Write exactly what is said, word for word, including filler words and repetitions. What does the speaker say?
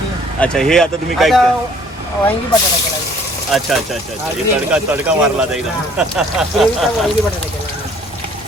अच्छा, हे आता तुम्ही काय? आता वांगी बटाटा केला. अच्छा अच्छा अच्छा अच्छा हे तडका तडका मारला आता एकदम. ग्रेव्हीचा वांगी बटाटा केला.